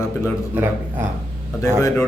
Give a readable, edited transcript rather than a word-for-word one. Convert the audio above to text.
നടത്തുന്ന തെറാപ്പി. അദ്ദേഹം എന്നോട്.